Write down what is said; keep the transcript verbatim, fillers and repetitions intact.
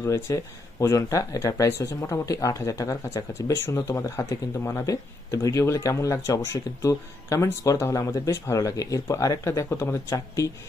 রয়েছে ওজনটা। এটার প্রাইস হচ্ছে মোটামুটি আট হাজার টাকার কাছাকাছি। বেশ সুন্দর, তোমাদের হাতে কিন্তু মানাবে। তো ভিডিওগুলো কেমন লাগছে অবশ্যই কিন্তু কমেন্টস করো, তাহলে আমাদের বেশ ভালো লাগে। এরপর আরেকটা দেখো, তোমাদের চারটি।